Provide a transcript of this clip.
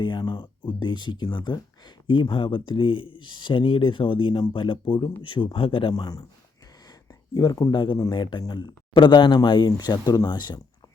ാണ് ഉദ്ദേശിക്കുന്നത്. ഈ ഭാവത്തിലെ ശനിയുടെ സ്വാധീനം പലപ്പോഴും ശുഭകരമാണ്. ഇവർക്കുണ്ടാകുന്ന നേട്ടങ്ങൾ പ്രധാനമായും ശത്രുനാശം.